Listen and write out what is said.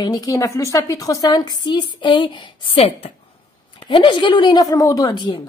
يعني كاينه في le chapitre 5، 6 et 7. هنا اش قالوا لينا في الموضوع ديالنا؟